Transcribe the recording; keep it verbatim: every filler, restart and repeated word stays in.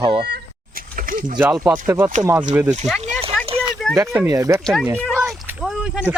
হাওয়া। জাল পাততে পাততে মাছ বেঁধেছে। ব্যাগটা নিয়ে আয়, ব্যাগটা নিয়ে আয়। ওই ওইখানে।